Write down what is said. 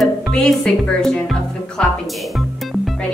The basic version of the clapping game. Ready?